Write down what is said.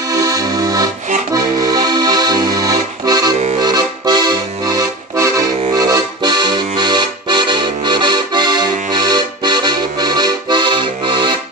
(no speech)